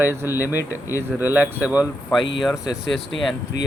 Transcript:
Age limit is relaxable, 5 years SC ST and 3.